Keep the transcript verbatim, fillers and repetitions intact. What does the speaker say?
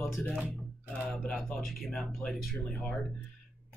Today, uh, but I thought you came out and played extremely hard.